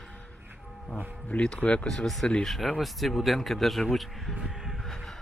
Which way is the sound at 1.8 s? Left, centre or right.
Centre.